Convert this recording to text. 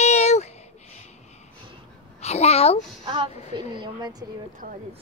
Hello? I have a feeling you're mentally retarded.